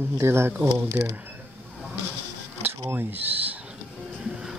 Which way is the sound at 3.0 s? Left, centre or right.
Right.